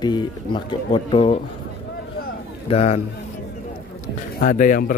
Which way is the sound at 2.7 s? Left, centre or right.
Left.